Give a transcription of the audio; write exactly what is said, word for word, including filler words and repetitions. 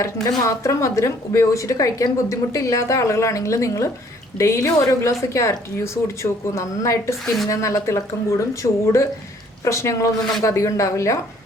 ക്യാരറ്റിൻ്റെ മാത്രം മധുരം ഉപയോഗിച്ചിട്ട് കഴിക്കാൻ ബുദ്ധിമുട്ടില്ലാത്ത ആളുകളാണെങ്കിൽ നിങ്ങൾ ഡെയിലി ഓരോ glass carrot juice കുടിച്ച് നോക്കൂ. നന്നായിട്ട് സ്കിന്നിന് നല്ല തിളക്കം കൂടും, ചൂട് പ്രശ്നങ്ങളൊന്നും നമുക്ക് അധികം ഉണ്ടാവില്ല.